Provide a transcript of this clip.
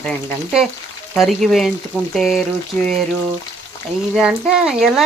అంటే తరిగి వేయించుకుంటే రుచి వేరు, ఇది అంటే ఎలా.